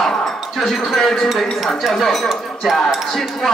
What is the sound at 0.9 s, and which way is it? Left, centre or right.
Speech, centre.